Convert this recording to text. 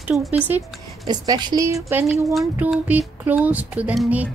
To visit, especially when you want to be close to the nature.